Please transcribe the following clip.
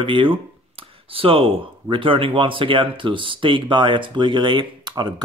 Review. So, returning once again to Stigbergets Bryggeri, are the